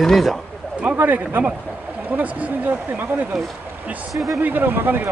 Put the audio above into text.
ねえじゃん。巻かねえけど、おとなしくしてんじゃなくて、巻かねえと、一周でもいいから巻かねえけど。